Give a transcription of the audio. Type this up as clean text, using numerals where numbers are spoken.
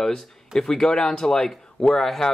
If we go down to like where I have